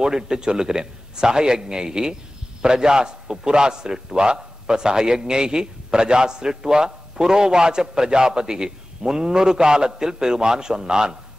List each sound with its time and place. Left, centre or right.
0.0 s a man's voice: centre